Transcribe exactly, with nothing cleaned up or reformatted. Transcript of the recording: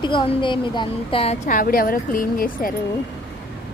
నీట్గా ఉంది మీదంతా. చావిడి ఎవరో క్లీన్ చేశారు.